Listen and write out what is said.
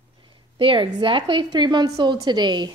They are exactly 3 months old today.